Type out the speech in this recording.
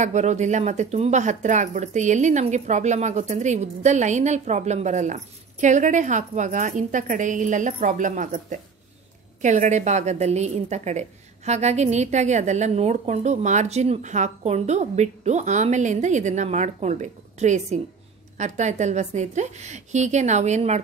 ಬರೋದಿಲ್ಲ ಮತ್ತು ತುಂಬ ಹತ್ತಿರ ಆಗ್ಬಿಡುತ್ತೆ. ಎಲ್ಲಿ ನಮಗೆ ಪ್ರಾಬ್ಲಮ್ ಆಗುತ್ತೆ ಅಂದರೆ ಈ ಉದ್ದ ಲೈನಲ್ಲಿ ಪ್ರಾಬ್ಲಮ್ ಬರಲ್ಲ, ಕೆಳಗಡೆ ಹಾಕುವಾಗ ಇಂಥ ಕಡೆ ಇಲ್ಲೆಲ್ಲ ಪ್ರಾಬ್ಲಮ್ ಆಗುತ್ತೆ, ಕೆಳಗಡೆ ಭಾಗದಲ್ಲಿ ಇಂಥ ಕಡೆ. ಹಾಗಾಗಿ ನೀಟಾಗಿ ಅದೆಲ್ಲ ನೋಡಿಕೊಂಡು ಮಾರ್ಜಿನ್ ಹಾಕ್ಕೊಂಡು ಬಿಟ್ಟು ಆಮೇಲೆಯಿಂದ ಇದನ್ನು ಮಾಡ್ಕೊಳ್ಬೇಕು ಟ್ರೇಸಿಂಗ್. ಅರ್ಥ ಆಯ್ತಲ್ವ ಸ್ನೇಹಿತರೆ? ಹೀಗೆ ನಾವೇನು.